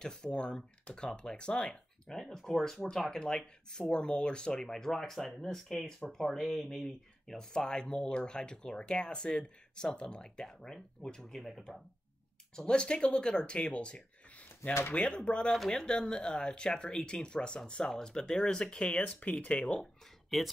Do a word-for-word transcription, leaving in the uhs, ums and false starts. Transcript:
to form the complex ion, right? Of course, we're talking like four molar sodium hydroxide in this case. For part A, maybe, you know, five molar hydrochloric acid, something like that, right? Which we can make a problem. So let's take a look at our tables here. Now, we haven't brought up, we haven't done uh, chapter eighteen for us on solids, but there is a K S P table. It's